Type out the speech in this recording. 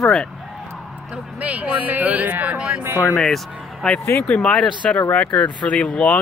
Favorite? Maze. Corn maze. Corn maze. I think we might have set a record for the longest.